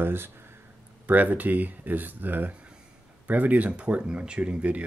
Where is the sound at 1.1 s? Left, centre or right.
Right.